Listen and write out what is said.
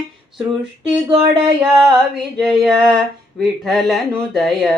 ಸೃಷ್ಟಿಗೊಡೆಯ ವಿಜಯ ವಿಠಲನು ದಯ.